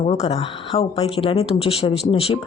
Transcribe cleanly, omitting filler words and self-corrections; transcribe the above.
करा. हा उपाय केल्याने तुमचे शरीर नशीब.